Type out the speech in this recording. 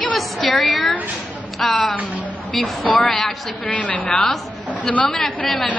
It was scarier before I actually put it in my mouth. The moment I put it in my